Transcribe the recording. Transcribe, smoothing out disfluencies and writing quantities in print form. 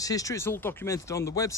History, it's all documented on the website.